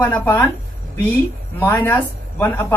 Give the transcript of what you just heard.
1 upon b minus 1।